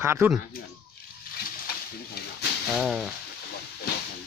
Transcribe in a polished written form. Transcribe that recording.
ขาดทุน เออ